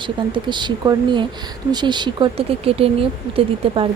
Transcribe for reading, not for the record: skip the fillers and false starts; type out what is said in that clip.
সেখান থেকে শিকড় নিয়ে তুমি সেই শিকড় থেকে কেটে নিয়ে পুঁতে দিতে পারবে।